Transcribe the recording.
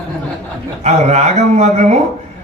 ఆ రాగం మాత్రము.